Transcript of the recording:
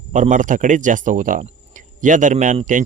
परमार्थाकडेच जास्त होता. या दरम्यान.